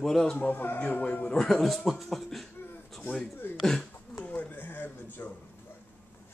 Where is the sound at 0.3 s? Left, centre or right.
Left.